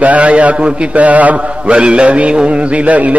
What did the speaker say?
آيات الكتاب والذي أنزل.